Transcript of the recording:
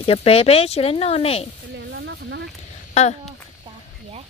Giờ bé bé chỉ lên nó này. Ờ.